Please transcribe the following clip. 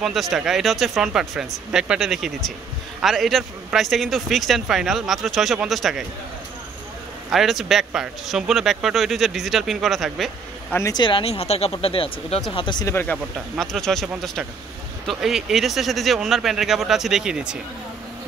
টাকা। এটা হচ্ছে front part friends, back পার্টে দেখিয়ে দিচ্ছি। আর এটার প্রাইসটা কিন্তু fixed and final, মাত্র 650 টাকায়। আর এটা হচ্ছে ব্যাক পার্ট, সম্পূর্ণ ব্যাক পার্টও এটা যে ডিজিটাল প্রিন্ট করা থাকবে। আর নিচে রানিং হাতার কাপড়টা দেওয়া আছে, এটা হচ্ছে হাতের স্লিভের কাপড়টা, মাত্র 650 টাকা। তো এই ড্রেসটার সাথে যে ওনার প্যান্টের কাপড়টা আছে দেখিয়ে দিচ্ছি।